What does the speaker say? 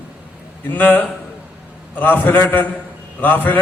ഇന്ന് റാഫേലേട്ടൻ.